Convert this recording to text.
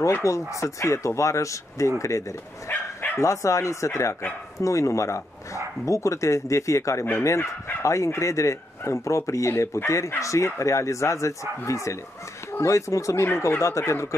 Norocul să-ți fie tovarăș de încredere. Lasă anii să treacă, nu-i număra. Bucură-te de fiecare moment, ai încredere în propriile puteri și realizează-ți visele. Noi îți mulțumim încă o dată pentru că